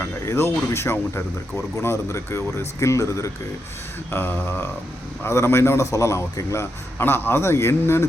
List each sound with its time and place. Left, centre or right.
0.0 s a man's voice: left
4.1 s mantra: left
5.2 s a man's voice: left
7.0 s a man's voice: left